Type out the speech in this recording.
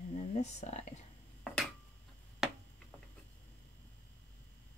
And then this side.